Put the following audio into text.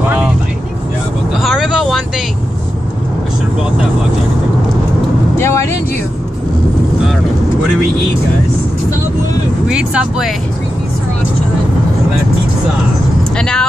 Yeah, I bought that. Harvey bought one thing. I should have bought that black jacket thing. Yeah, why didn't you? I don't know. What did we eat, guys? Subway. We ate Subway. Creepy sriracha. And that pizza. And now